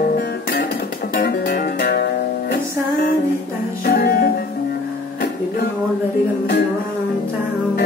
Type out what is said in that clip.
It's honey, you know I already got me around town.